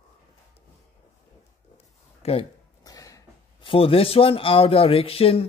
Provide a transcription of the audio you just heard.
Okay. For this one, our direction